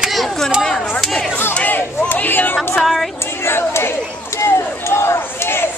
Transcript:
We're going to win, aren't we? I'm sorry.